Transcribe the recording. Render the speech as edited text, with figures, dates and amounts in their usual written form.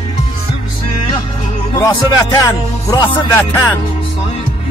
Burası vətən, burası vətən.